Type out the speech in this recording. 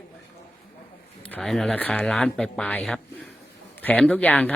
ขายในราคาล้านปลายๆครับ แถมทุกอย่างครับ